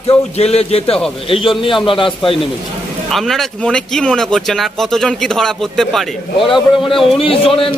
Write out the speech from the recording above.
কেউ জেলে যেতে হবে, এই জন্যই আমরা রাস্তায় নেমেছি। আপনারা কি মনে করছেন আর কতজন কি ধরা পড়তে পারে? ধরা পড়ে মানে 19 জনের।